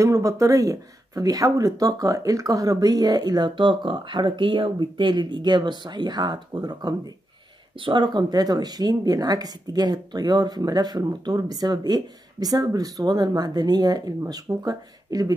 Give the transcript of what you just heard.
له بطارية، فبيحول الطاقة الكهربية إلى طاقة حركية، وبالتالي الإجابة الصحيحة هتكون رقم د. السؤال رقم 23، بينعكس اتجاه التيار في ملف الموتور بسبب إيه؟ بسبب الاسطوانة المعدنية المشقوقة اللي.